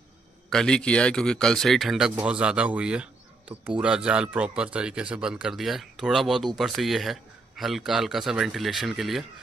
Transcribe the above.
कल ही किया है क्योंकि कल से ही ठंडक बहुत ज़्यादा हुई है, तो पूरा जाल प्रॉपर तरीके से बंद कर दिया है। थोड़ा बहुत ऊपर से ये है हल्का हल्का सा वेंटिलेशन के लिए।